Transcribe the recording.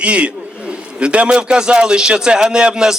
І де ми вказали, що це ганебна.